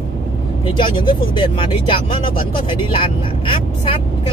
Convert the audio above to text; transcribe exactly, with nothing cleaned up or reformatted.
Thì cho những cái phương tiện mà đi chậm á, nó vẫn có thể đi làn áp sát cái.